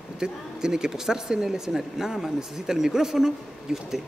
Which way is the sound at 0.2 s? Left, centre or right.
Centre.